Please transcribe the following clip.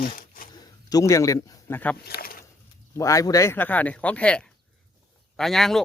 จุงเลี้ยงเล่นนะครับ บ่อายผู้ใดราคาเนี่ยของแท้ ตายางลูก